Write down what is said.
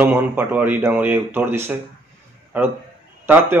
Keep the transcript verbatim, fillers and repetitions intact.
মোহন পাটোৱাৰী ডাঙৰীয়াই উত্তৰ দিছে আৰু তাত।